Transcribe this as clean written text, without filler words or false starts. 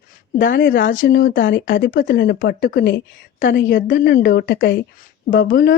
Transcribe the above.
దాని రాజును దాని అధిపతులను పట్టుకుని తన యొద్ద నుండుటకై బబులోను.